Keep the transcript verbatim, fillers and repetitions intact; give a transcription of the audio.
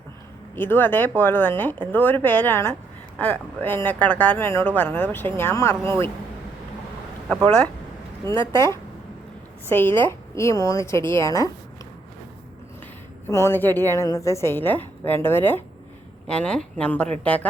ഇതും അതേപോലെ തന്നെ എന്തോ ഒരു പേരാണ് പിന്നെ കടക്കാരൻ എന്നോട് പറഞ്ഞത്, പക്ഷേ ഞാൻ മറന്നുപോയി. അപ്പോൾ ഇന്നത്തെ സെയില് ഈ മൂന്ന് ചെടിയാണ്. മൂന്ന് ചെടിയാണ് ഇന്നത്തെ സെയില്. വേണ്ടവർ ഞാൻ നമ്പർ ഇട്ടേക്കാം.